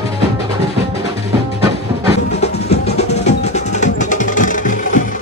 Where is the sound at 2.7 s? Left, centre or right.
Left.